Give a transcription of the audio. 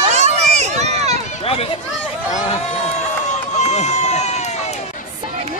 Grab it.